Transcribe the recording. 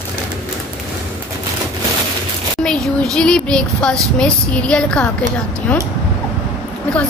मैं usually breakfast में serial खा के जाती हूँ because.